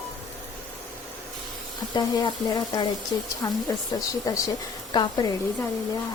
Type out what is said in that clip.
आता हे आपले रताळ्याचे छान रसरशीत असे काप रेडी झालेले.